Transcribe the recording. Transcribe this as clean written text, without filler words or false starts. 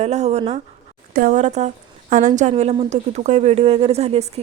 हवं ना. त्यावर आता आनंद जान्हवीला म्हणतो की तू काही वेडी वगैरे झाली आहेस की?